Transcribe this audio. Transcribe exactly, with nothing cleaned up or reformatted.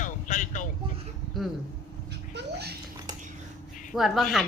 ใส่เก้า อืม งวดว่างหัน